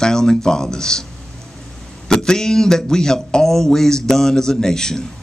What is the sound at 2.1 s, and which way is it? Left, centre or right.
A man's voice, centre.